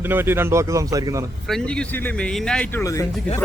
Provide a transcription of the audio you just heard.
പറ്റി രണ്ടു വാക്ക് സംസാരിക്കുന്നതാണ്. ഫ്രഞ്ച് ക്യുസീനിൽ മെയിൻ ആയിട്ടുള്ളത്.